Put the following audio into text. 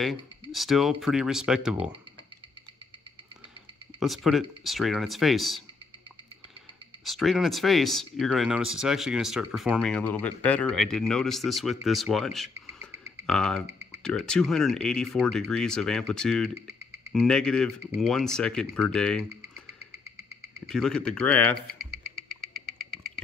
Still pretty respectable. Let's put it straight on its face. Straight on its face, you're going to notice it's actually going to start performing a little bit better. I did notice this with this watch. At 284 degrees of amplitude, negative 1 second per day. If you look at the graph,